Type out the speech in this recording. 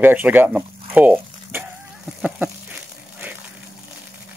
Actually got in the pool.